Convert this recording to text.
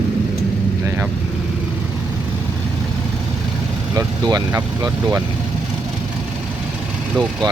นี่ครับ รถด่วนครับ รถด่วน ลูกก่อน